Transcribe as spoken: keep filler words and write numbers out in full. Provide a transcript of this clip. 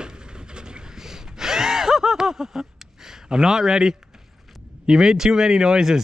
I'm not ready. You made too many noises.